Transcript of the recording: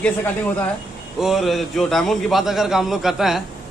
से कटिंग होता है। और जो डायमंड की बात अगर हम लोग करते हैं।